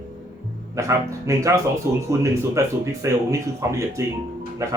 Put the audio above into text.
นะครับ 1920คูณ1080 พิกเซล นี่คือความละเอียดจริงนะครับ